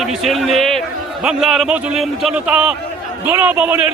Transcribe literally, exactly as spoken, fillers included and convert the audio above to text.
মিছিল নিয়ে বাংলার মজলুম জনতা গণভবনের।